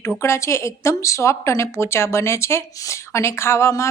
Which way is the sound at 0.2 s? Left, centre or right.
Left.